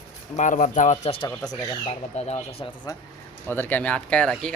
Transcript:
বারবার যাওয়ার চেষ্টা করতেছে, দেখেন বারবার যাওয়ার চেষ্টা করতেছে। ওদেরকে আমি আটকায় রাখি।